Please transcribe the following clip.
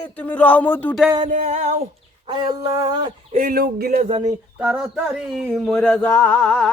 তুমি রহমত উঠে নেও। আয় আল্লাহ, এই লোক গিলে জানি তাড়াতাড়ি মরে যায়।